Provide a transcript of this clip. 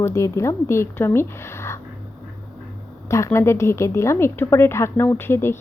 দিয়ে দিলাম। দিয়ে একটু আমি ঢাকনা দিয়ে ঢেকে দিলাম। একটু পরে ঢাকনা উঠিয়ে দেখি।